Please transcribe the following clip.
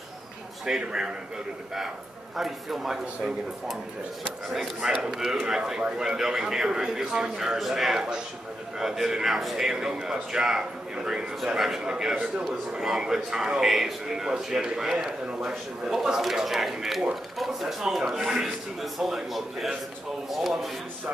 Stayed around and voted the ballot. How do you feel Michael Vu performed today, sir? I think Michael Vu, and I think Gwen Dillingham, and I think the entire staff did an outstanding job in bringing this election together, along with Tom Hayes and Gene Clapp. An election that What was the Jackie May. What was the tone going into this election as opposed to all on the east side?